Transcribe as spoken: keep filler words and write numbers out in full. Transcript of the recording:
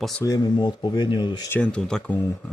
Wpasujemy mu odpowiednio ściętą taką.